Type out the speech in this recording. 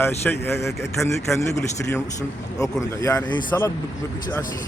Şey kendini geliştiriyorsun o konuda. Yani insanlar bakış açısı.